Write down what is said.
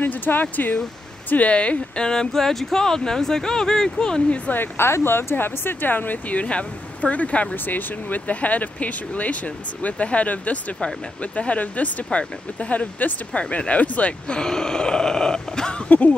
To talk to today, and I'm glad you called. And I was like, oh, very cool. And he's like, I'd love to have a sit down with you and have a further conversation with the head of patient relations, with the head of this department, with the head of this department, with the head of this department. I was like,